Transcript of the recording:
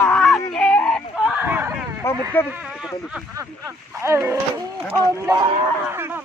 మా ముట్టుకోదు.